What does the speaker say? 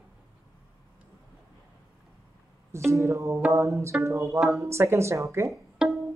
0 1 0 1, second string, okay.